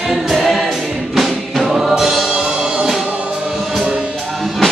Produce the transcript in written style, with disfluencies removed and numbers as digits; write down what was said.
And let it be yours.